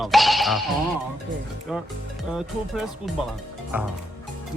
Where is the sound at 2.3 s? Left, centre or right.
Centre.